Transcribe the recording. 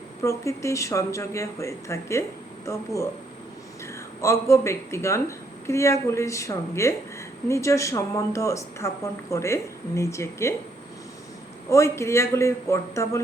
প্রকৃতির সংযোগে হয়ে থাকে, তবুও অজ্ঞ ব্যক্তিগণ ক্রিয়াগুলির সঙ্গে নিজ সম্বন্ধ স্থাপন করে নিজেকে ওই ক্রিয়াগুলির কর্তা বলে।